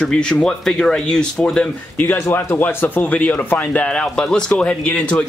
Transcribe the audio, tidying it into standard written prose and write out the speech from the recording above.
What figure I used for them. You guys will have to watch the full video to find that out, but let's go ahead and get into it,